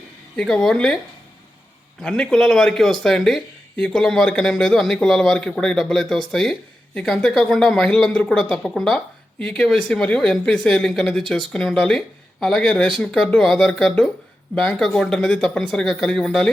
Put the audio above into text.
ఇక ఓన్లీ అన్ని కులాల వారికి వస్తాయండి. ఈ కులం వారికి అనేం లేదు, అన్ని కులాల వారికి కూడా ఈ డబ్బులు అయితే వస్తాయి. ఇక అంతేకాకుండా మహిళలందరూ కూడా తప్పకుండా ఈకేవైసీ మరియు ఎన్పిసిఐ లింక్ అనేది చేసుకుని ఉండాలి. అలాగే ration card, Aadhaar card, bank account అనేది తప్పనిసరిగా కలిగి ఉండాలి.